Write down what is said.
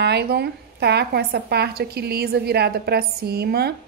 nylon, tá? Com essa parte aqui lisa virada pra cima.